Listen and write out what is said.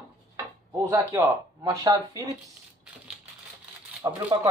Vou usar aqui, ó, uma chave Phillips. Abrir o pacote.